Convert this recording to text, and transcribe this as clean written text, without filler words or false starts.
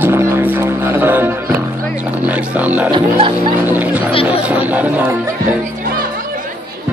Tryna make something out of nothing. Tryna make something out of nothing. Tryna make something out of nothing. Hey.